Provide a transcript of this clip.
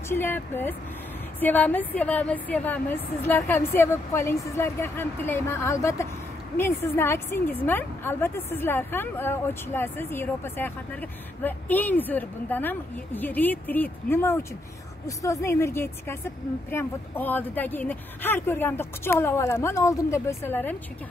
Ochilyapmiz. Sevamiz, sevamiz, sevamiz. Sizlar ham sevib qoling, sizlarga ham tilayman. Albatta, men sizni aksingizman. Albatta, sizlar ham ochilasiz Yevropa sayohatlariga va eng zo'ri bundan ham retrit. Nima uchun? Ustozni energetikasi прям вот oldidagi, har ko'rganimda quchoqlab olaman, oldimda bo'lsalar ham, chunki.